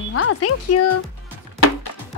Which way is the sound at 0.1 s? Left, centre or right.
Left.